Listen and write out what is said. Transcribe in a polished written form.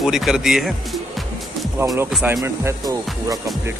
पूरी कर दिए हैं। अब हम लोग असाइनमेंट है तो पूरा कंप्लीट।